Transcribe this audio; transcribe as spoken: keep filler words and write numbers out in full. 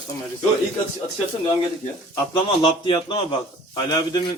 Atlama risk. Yok, ilk atış, atış yapsam devam gelecek ya. Atlama, lap diye atlama bak. Ali abi demin.